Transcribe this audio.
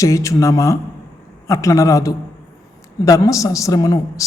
చేయుచున్నామా? అట్లనరాదు. ధర్మశాస్త్రమును.